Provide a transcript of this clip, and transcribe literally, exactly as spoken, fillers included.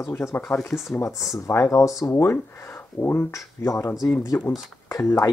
Versuche ich jetzt mal gerade Kiste Nummer zwei rauszuholen. Und ja, dann sehen wir uns gleich.